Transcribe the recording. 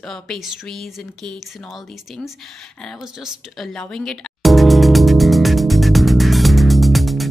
pastries and cakes and all these things, and I was just loving it.